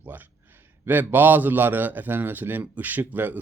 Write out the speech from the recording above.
Var. Ve bazıları efendim söyleyeyim ışık ve